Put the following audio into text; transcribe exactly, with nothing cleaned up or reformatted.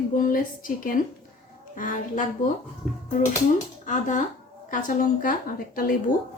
Boneless chicken, আর লাগবো রসুন, আদা, কাঁচা লঙ্কা আর একটা লেবু।